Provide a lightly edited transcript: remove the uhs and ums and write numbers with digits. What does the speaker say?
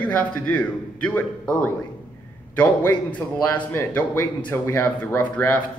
You have to do, do it early. Don't wait until the last minute. Don't wait until we have the rough draft.